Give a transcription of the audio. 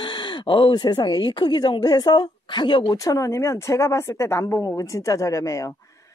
어우 세상에, 이 크기 정도 해서 가격 5,000원이면 제가 봤을 때 남봉옥은 진짜 저렴해요.